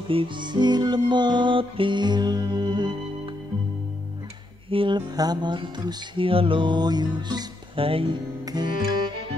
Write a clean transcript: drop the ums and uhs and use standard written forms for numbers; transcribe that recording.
Silmapilk, ilm hämardus ja loojus päike.